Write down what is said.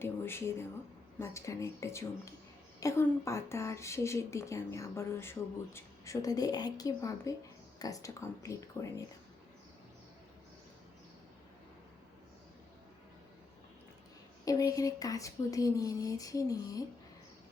বসিয়ে দেব, মাঝখানে একটা চুমকি। এখন পাতার শেষের দিকে আমি আবারও সবুজ সুতা দিয়ে একইভাবে কাজটা কমপ্লিট করে নিলাম। এবার এখানে কাঁচ পুঁতি নিয়ে নিয়েছি, নিয়ে।